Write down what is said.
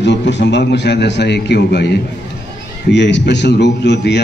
जोधपुर संभाग में शायद ऐसा एक ही होगा। ये स्पेशल रूप जो दिया।